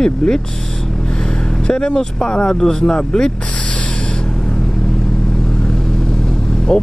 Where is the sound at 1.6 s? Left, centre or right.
Centre.